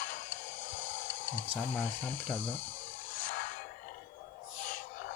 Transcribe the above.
ซ้ำมาซ้ำกลับแล้ว